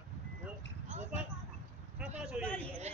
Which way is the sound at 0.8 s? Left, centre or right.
Right.